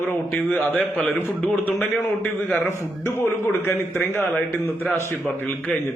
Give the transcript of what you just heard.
Vote ചെയ്ത്. അതേ പലരും ഫുഡ് കൊടുത്തോണ്ട് തന്നെയാണ് വോട്ട് ചെയ്തത്. കാരണം ഫുഡ് പോലും കൊടുക്കാൻ ഇത്രയും കാലമായിട്ട് ഇന്നത്തെ രാഷ്ട്രീയ പാർട്ടികൾക്ക് കഴിഞ്ഞിട്ടില്ല.